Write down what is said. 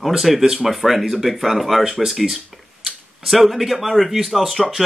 I want to save this for my friend. He's a big fan of Irish whiskies. So let me get my review style structure.